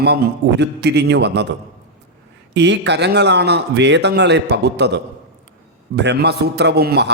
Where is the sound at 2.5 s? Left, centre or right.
Right.